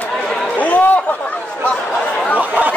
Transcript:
おお。